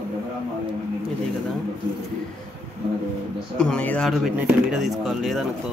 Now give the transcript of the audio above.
ఇది కదా, మనం ఏది ఆర్డర్ పెట్టినా ఇట్లా వీడియో తీసుకోవాలి, లేదనుకో.